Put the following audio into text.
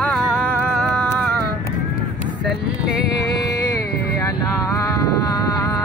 सल्ले अला।